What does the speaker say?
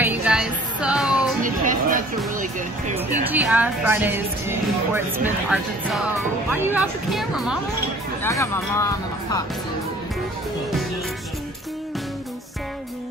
You guys, so the chestnuts are really good too. TGI Fridays in Fort Smith, Arkansas. Why you out the camera, Mama? I got my mom and my pops.